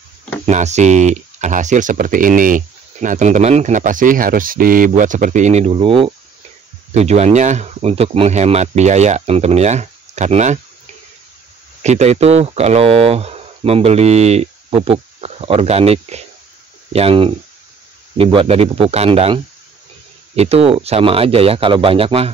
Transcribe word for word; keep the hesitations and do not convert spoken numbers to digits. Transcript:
nasi. Alhasil seperti ini. Nah teman-teman, kenapa sih harus dibuat seperti ini dulu? Tujuannya untuk menghemat biaya teman-teman ya. Karena kita itu kalau membeli pupuk organik yang dibuat dari pupuk kandang itu sama aja ya, kalau banyak mah.